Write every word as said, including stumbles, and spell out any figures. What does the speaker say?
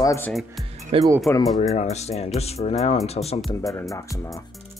I've seen. Maybe we'll put them over here on a stand just for now until something better knocks them off.